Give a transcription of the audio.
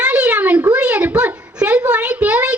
தெனாலிராமன் கூறியது போல் செல்போனை தேவை.